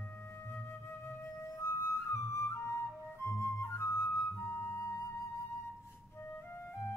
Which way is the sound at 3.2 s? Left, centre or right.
Left.